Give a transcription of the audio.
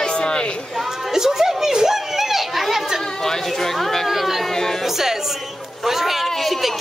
This will take me 1 minute. I have to. Why did you drag me back over here? Who says? Raise your hand if you think that.